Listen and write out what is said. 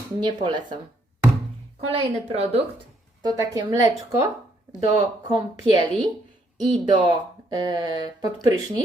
Nie polecam. Kolejny produkt to takie mleczko do kąpieli i do pod prysznic.